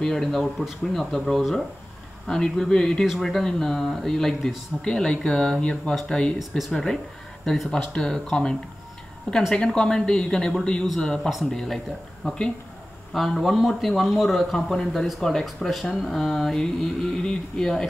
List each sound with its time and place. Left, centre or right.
0.0 s speech: centre
7.7 s speech: centre